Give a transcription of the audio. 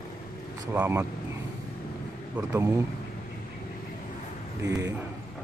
Selamat bertemu di.